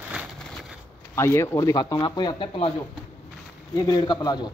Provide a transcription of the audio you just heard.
आइए और दिखाता हूँ मैं आपको। ये आता है प्लाजो, ये ग्रेड का प्लाजो।